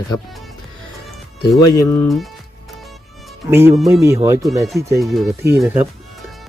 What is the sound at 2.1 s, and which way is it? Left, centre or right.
Speech, centre.